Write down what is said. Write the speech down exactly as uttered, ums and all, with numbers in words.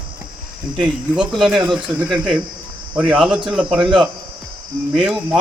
అంటే యువకులనే అనొచ్చు, ఎందుకంటే వారి ఆలోచనల పరంగా మేము మా.